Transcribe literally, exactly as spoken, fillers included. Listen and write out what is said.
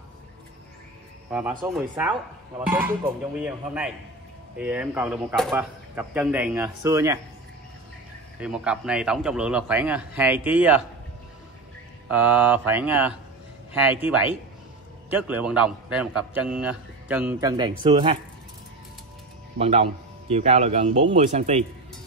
Và mã số mười sáu là mã số cuối cùng trong video hôm nay. Thì em còn được một cặp cặp chân đèn xưa nha. Thì một cặp này tổng trọng lượng là khoảng hai ki uh, khoảng hai ki bảy, chất liệu bằng đồng. Đây là một cặp chân chân chân đèn xưa ha, bằng đồng, chiều cao là gần bốn mươi xăng ti mét.